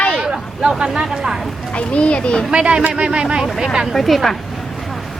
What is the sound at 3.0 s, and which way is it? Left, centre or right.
Speech, right.